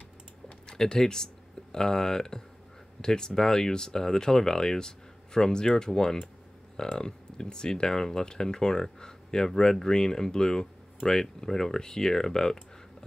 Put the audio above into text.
It takes values, the color values, from 0 to 1. You can see down in the left-hand corner, you have red, green, and blue right over here about.